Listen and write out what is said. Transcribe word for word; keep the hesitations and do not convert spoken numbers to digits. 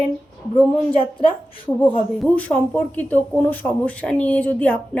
ভ্রমণ যাত্রা শুভ হবে। ভূ সম্পর্কিত কোনো সমস্যা নিয়ে যদি আপনার।